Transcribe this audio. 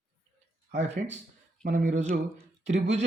Hi friends, మనం ఈరోజు త్రిభుజ.